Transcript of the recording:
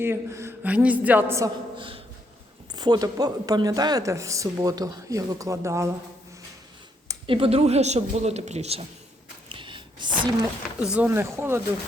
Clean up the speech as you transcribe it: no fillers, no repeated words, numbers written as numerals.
Гніздяться. Фото, пам'ятаєте, в суботу я викладала. І по-друге, щоб було тепліше. Всі зони холоду.